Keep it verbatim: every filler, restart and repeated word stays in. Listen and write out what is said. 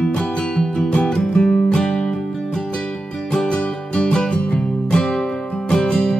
(no speech)